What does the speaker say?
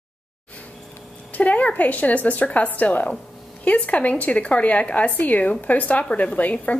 Today our patient is Mr. Costillo. He is coming to the cardiac ICU post-operatively from